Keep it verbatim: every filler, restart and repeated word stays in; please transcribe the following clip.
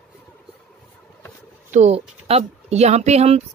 तो अब यहाँ पे हम।